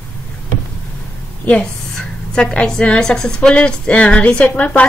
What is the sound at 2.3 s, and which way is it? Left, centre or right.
A woman's voice, centre.